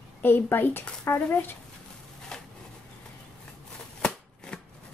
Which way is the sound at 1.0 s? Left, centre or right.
Left.